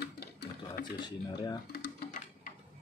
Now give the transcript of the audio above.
Untuk hasil sinarnya.